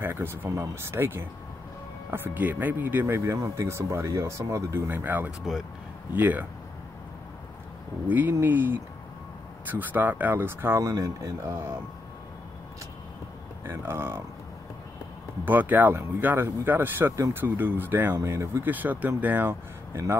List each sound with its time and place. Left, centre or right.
0.0 s speech: right
3.3 s speech: right
4.8 s speech: right
8.1 s speech: right
10.8 s speech: right
13.7 s speech: right
15.4 s speech: right
18.2 s speech: right